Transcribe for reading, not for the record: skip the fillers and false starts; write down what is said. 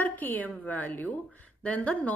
Km value than the